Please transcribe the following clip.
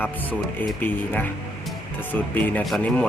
ครับสูตร AB นะ แต่สูตร B เนี่ยตอนนี้หมด